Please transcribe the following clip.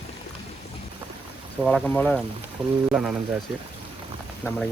So வழக்கம் போல் ஃபுல்லாக நனைஞ்சாச்சு. நம்மளை.